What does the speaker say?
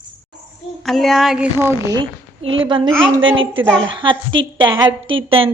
ಅಲ್ಲಿ ಆಗಿ ಹೋಗಿ ಇಲ್ಲಿ ಬಂದು ಹಿಂದೆ ನಿಂತಿದ್ದಾಳೆ, ಹತ್ತಿತ್ತೆ ಹತ್ತಿತ್ತೆ.